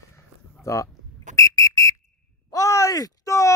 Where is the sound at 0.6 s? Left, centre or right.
Left.